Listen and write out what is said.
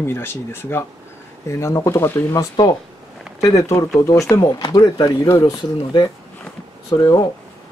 味らしいですが、何のことかと言いますと、手で取るとどうしてもブレたりいろいろするので、それを